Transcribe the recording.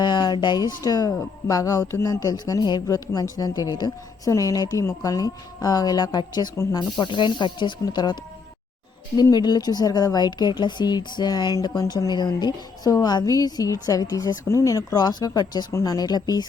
Digest బాగా అవుతుందని తెలుసు కానీ హెయిర్ గ్రోత్కి మంచిదని తెలియదు. సో నేనైతే ఈ ముక్కల్ని ఇలా కట్ చేసుకుంటున్నాను. పొట్లకాయని కట్ చేసుకున్న తర్వాత దీని మిడిల్లో చూసారు కదా, వైట్గా ఇట్లా సీడ్స్ అండ్ కొంచెం ఇది ఉంది. సో అవి సీడ్స్ అవి తీసేసుకుని నేను క్రాస్గా కట్ చేసుకుంటున్నాను ఇట్లా పీస్.